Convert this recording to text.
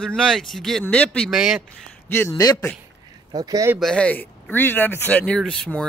Night. She's getting nippy, man. Getting nippy. Okay, but hey, the reason I've been sitting here this morning.